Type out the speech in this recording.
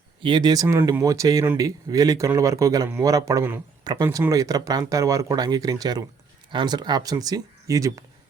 ఏ దేశం నుండి మోచేయి నుండి వేలి కనుల వరకు గల మూర పొడవును ప్రపంచంలో ఇతర ప్రాంతాల వారు కూడా అంగీకరించారు? Answer option C, Egypt.